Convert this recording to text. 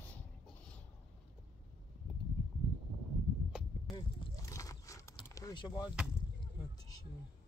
شو بعد.